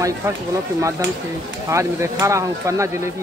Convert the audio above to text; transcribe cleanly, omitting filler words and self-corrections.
My first blog के माध्यम से आज मैं दिखा रहा हूँ पन्ना जिले की।